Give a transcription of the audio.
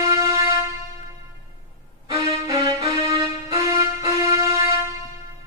(no speech)